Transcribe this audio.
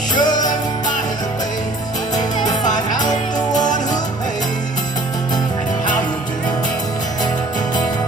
Sure, find ways to find out the one who pays and how you do.